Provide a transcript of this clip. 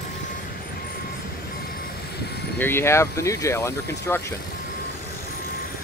And here you have the new jail under construction.